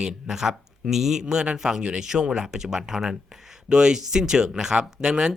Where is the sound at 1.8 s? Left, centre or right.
Right.